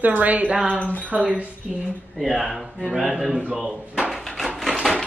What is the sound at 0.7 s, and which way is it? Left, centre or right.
Speech, left.